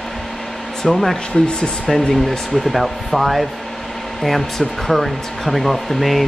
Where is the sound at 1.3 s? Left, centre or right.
Centre.